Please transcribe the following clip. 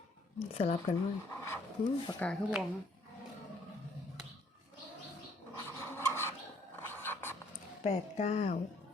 สลับกันว่าปากกาเขาบอกนะ89